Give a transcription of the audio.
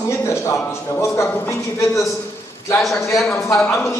Funktioniert der Staat nicht mehr. Wolfgang Kubicki wird es gleich erklären am Fall Ambri.